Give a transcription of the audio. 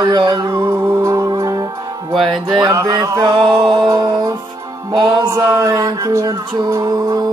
When they are better off, Maza and Kurchu.